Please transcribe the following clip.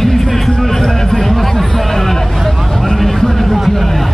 Please make some noise for them as they cross the start line on an incredible journey.